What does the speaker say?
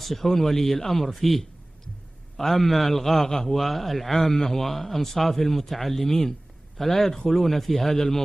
ينصحون ولي الأمر فيه. وأما الغاغة والعامة وأنصاف المتعلمين فلا يدخلون في هذا الموضوع.